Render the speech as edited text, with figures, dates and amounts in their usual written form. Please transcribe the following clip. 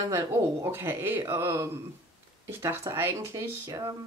Sein, oh, okay, ich dachte eigentlich,